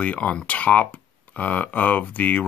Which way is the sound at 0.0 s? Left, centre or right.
Left.